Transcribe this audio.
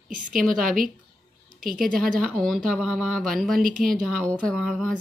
इसके मुताबिक, ठीक है। जहाँ जहाँ ऑन था वहाँ वहाँ 1 1 लिखे हैं, जहाँ ऑफ है वहाँ वहाँ।